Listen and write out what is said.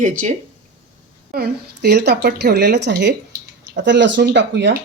घ्यायची. पण तेल तापत ठेवलेलंच आहे. आता लसूण टाकूया.